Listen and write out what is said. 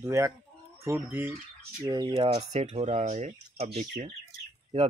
दो एक फ्रूट भी ये या सेट हो रहा है। अब देखिए।